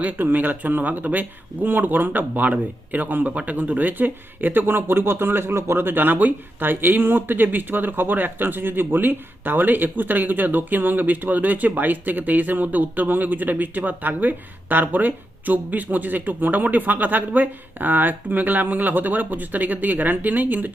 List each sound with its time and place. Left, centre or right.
0.0 s speech: right